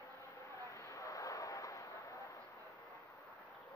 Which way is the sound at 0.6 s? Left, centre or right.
Left.